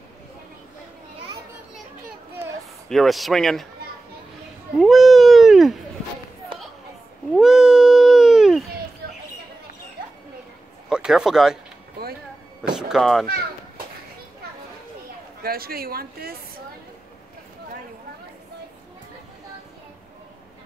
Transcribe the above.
Daddy, look at this. You're a swinging. Whee! Whee! Oh, careful, guy. Boy. מסוכן. Gashka, you want this? Guy, you want this?